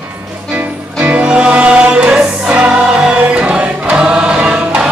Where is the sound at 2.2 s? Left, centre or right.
Centre.